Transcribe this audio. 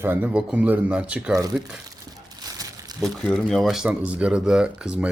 Efendim vakumlarından çıkardık. Bakıyorum yavaştan ızgarada kızmaya.